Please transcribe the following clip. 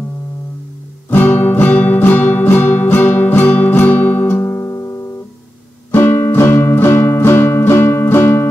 (no speech)